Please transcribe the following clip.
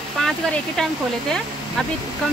5 घर एक ही टाइम खोले थे, अभी कम।